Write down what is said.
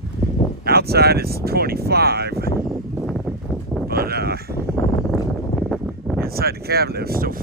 Outside it's 25, but inside the cabin it's still